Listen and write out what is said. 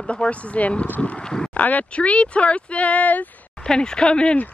The horse is in. I got treats, horses. Penny's coming.